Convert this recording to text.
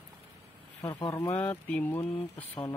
Performa timun pesona.